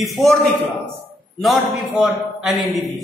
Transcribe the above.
Before the class, not before an individual.